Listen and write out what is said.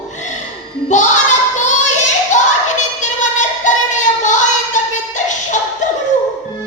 ಬಾನಕ್ಕೂ ಏಕಾಗಿ ನಿಂತಿರುವ ನೆತ್ತರಣೆಯ ಬಾಯಿಂದ ಬಿದ್ದ ಶಬ್ದಗಳು.